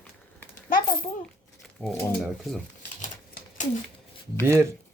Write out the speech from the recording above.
Baba bu O 10 lira kızım. Bir.